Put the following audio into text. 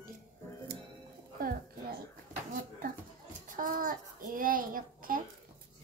이렇게 쳐 위에 이렇게.